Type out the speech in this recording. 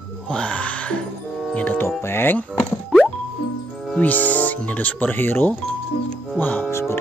Wah, ini ada topeng. Wis, ini ada superhero. Wow, super.